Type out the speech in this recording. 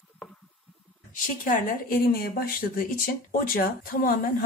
Şekerler erimeye başladığı için ocağı tamamen